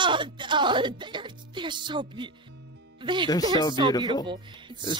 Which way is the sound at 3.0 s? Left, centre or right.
Centre.